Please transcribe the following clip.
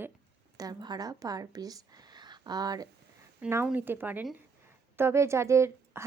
তার ভাড়া per piece, আর নাও নিতে পারেন। তবে যাদের।